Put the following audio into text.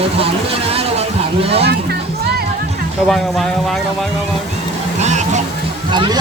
ถังด้วยนะระวังถังล้ม ระวังระวังระวังระวังระวัง อนุญา